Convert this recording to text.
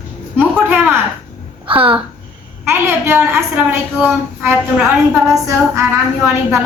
মুখ ওঠে আমার। হ্যাঁ। হ্যালো এভরিওয়ান, আসসালামু আলাইকুম। আর তোমরা অনেক ভালো আছো আর আমিও অনেক ভালো।